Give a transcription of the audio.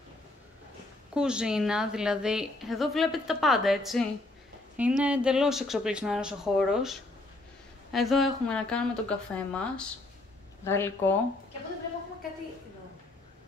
Κουζίνα, δηλαδή, εδώ βλέπετε τα πάντα, έτσι. Είναι εντελώς εξοπλισμένος ο χώρος. Εδώ έχουμε να κάνουμε τον καφέ μας, γαλλικό. Και από ό,τι βλέπω έχουμε κάτι εδώ.